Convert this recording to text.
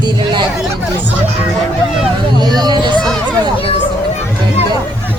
രീതിയിലുള്ള ആക്ടിവിറ്റീസും ഇവിടെ ഉണ്ട്. നല്ല രസം വെച്ചാൽ നല്ല രസമുണ്ട് കുട്ടികൾക്ക്.